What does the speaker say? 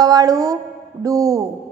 વાળું ડુ.